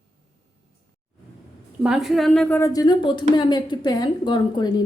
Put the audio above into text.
মাংস রান্না করার জন্য প্রথমে আমি একটি প্যান গরম করে নিই।